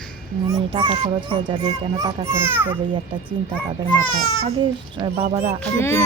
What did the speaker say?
মানে টাকা খরচ হয়ে যাবে, কেন টাকা খরচ করবে, এই একটা চিন্তা তাদের মাথায়। আগে বাবারা আগের দিনে।